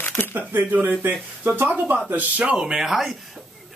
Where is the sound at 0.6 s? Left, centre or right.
Right.